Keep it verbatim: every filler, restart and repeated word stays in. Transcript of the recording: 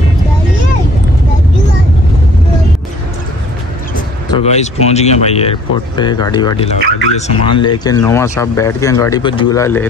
तो गाइस पहुंच गए भाई एयरपोर्ट पे, गाड़ी वाड़ी लगा दी है, सामान लेके नोवा साहब बैठ गए गाड़ी पर, झूला ले।